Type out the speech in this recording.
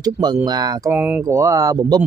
Chúc mừng con của Bùm Bum.